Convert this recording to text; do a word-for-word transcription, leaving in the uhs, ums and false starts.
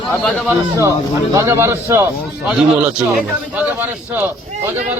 বাঘা বারোশো, বাঘা বারোশো। ডিমওয়ালা চিংড়ি মাছ। বাঘা বারোশো, বাঘা।